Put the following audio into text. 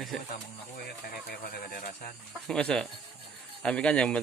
Gue tambang aku ya kayak pada ada rasanya. Masa? Tapi kan yang